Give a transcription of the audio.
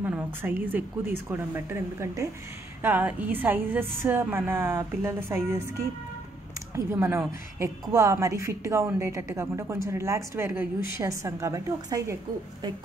మనం ఒక సైజ్ ఎక్కువ తీసుకోవడం బెటర్. ఎందుకంటే ఈ సైజెస్ మన పిల్లల సైజెస్కి ఇవి మనం ఎక్కువ మరీ ఫిట్గా ఉండేటట్టు కాకుండా కొంచెం రిలాక్స్డ్ వేర్గా యూజ్ చేస్తాం కాబట్టి ఒక సైజ్ ఎక్కువ.